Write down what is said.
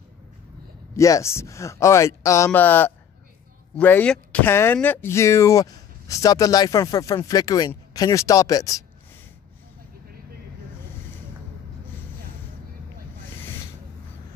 Yes. All right. Ray, can you stop the light from flickering? Can you stop it?